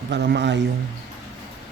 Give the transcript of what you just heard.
Para maayo.